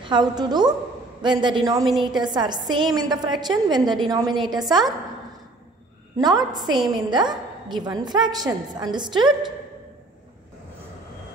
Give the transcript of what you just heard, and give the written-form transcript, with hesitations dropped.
How to do when the denominators are same in the fraction, when the denominators are not same in the given fractions. Understood?